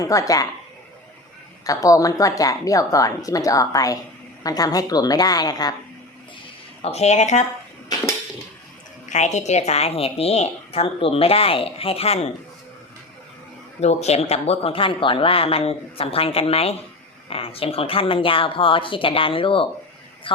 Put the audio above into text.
ก็จะ กระโปรงมันก็จะเบี้ยวก่อนที่มันจะออกไป มันทำให้กลุ่มไม่ได้นะครับ โอเคนะครับ ใครที่เจอสาเหตุนี้ทำกลุ่มไม่ได้ให้ท่าน ดูเข็มกับบูทของท่านก่อนว่ามันสัมพันธ์กันไหมเข็มของท่านมันยาวพอที่จะดันลูก